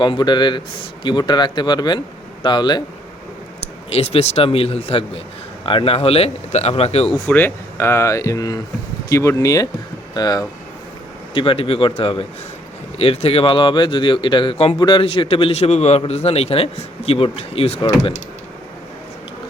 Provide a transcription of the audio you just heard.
কম্পিউটারের কিবোর্ডটা রাখতে পারবেন, তাহলে স্পেসটা মিল থাকবে। আর না হলে আপনাকে উপরে কিবোর্ড নিয়ে টিপাটিপি করতে হবে। এর থেকে ভালো হবে যদি এটাকে কম্পিউটার হিসেবে, টেবিল হিসেবে ব্যবহার করতে চান, এইখানে কিবোর্ড ইউজ করবেন।